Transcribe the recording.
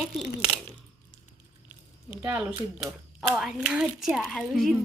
কি জানি? এটা আলু সিদ্ধ। ও আচ্ছা, আলু সিদ্ধ।